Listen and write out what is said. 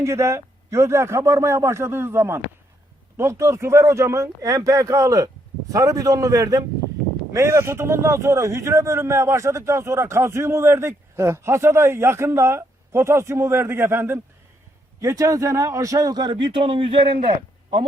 Önce de gözler kabarmaya başladığı zaman Doktor Suver hocamın NPK'lı sarı bidonunu verdim. Meyve tutumundan sonra hücre bölünmeye başladıktan sonra kalsiyumu verdik. Hasada yakında potasyumu verdik efendim. Geçen sene aşağı yukarı bir tonun üzerinde.